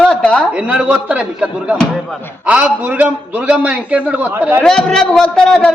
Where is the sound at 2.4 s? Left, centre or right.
Right.